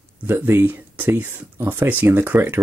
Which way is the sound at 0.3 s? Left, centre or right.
Right.